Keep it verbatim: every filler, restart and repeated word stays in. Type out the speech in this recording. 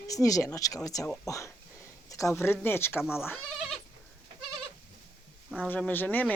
Сніжиночка оця, о, така вредничка мала. Вона вже між ними.